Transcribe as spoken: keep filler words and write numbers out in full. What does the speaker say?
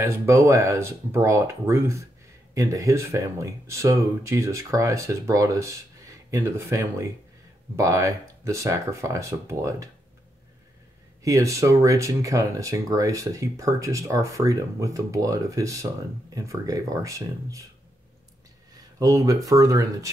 As Boaz brought Ruth into his family, so Jesus Christ has brought us into the family by the sacrifice of blood. He is so rich in kindness and grace that he purchased our freedom with the blood of his Son and forgave our sins. A little bit further in the